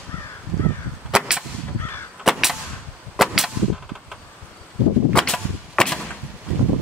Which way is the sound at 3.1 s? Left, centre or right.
Centre.